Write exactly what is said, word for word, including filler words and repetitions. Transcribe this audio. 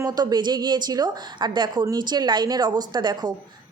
মতো বেজে গিয়েছিল। আর দেখো নিচের লাইনের অবস্থা দেখো।